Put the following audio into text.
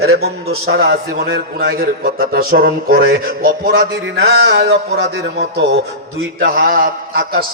আরে বন্ধু, সারা জীবনের গুনাহের কথাটা স্মরণ করে অপরাধীর নাই অপরাধীর মতো দুইটা হাত আকাশ।